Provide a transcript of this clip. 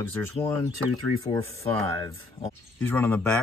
There's 1, 2, 3, 4, 5. These run on the back.